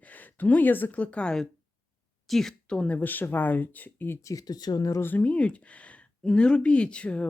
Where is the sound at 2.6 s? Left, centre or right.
Left.